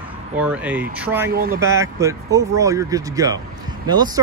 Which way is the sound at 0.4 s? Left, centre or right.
Centre.